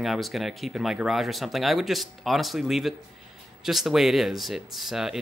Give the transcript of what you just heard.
I was going to keep in my garage or something, I would just honestly leave it just the way it is. It